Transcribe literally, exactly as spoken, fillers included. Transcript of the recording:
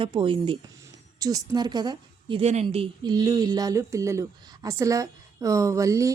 పోయింది. చూస్తున్నారు కదా, ఇదేనండి ఇల్లు ఇల్లాలు పిల్లలు. అసలు వల్లి.